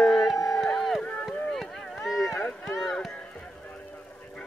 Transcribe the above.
See what he has for us.